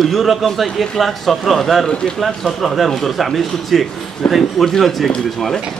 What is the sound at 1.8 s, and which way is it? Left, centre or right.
Speech, left.